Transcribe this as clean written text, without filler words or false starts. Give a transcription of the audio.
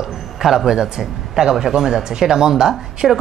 খারাপ হয়ে যাচ্ছে, টাকা পয়সা কমে যাচ্ছে, সেটা মন্দা। সেরকম।